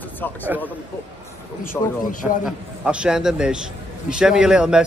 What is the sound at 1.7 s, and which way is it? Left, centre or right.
Speech, centre.